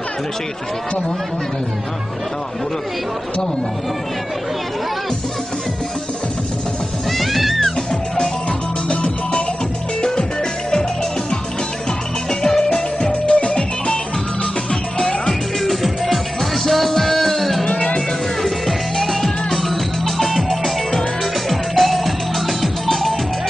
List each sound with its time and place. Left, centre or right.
7.1 s music: centre
12.3 s music: centre
13.0 s music: left
14.4 s music: centre
15.6 s music: centre